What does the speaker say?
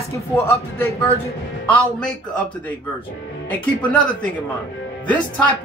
Asking for an up-to-date version, I'll make an up-to-date version. And keep another thing in mind. This type